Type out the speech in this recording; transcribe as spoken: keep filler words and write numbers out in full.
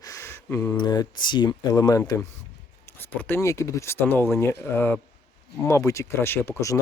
м, ці елементи спортивні, які будуть встановлені. Е, Мабуть, краще я покажу.